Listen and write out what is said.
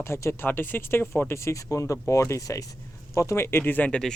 থাকছে 36 থেকে 46 পর্যন্ত বডি সাইজ। প্রথমে এই ডিজাইনটা দিয়ে।